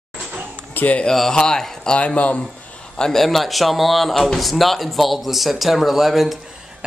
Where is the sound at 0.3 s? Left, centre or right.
Right.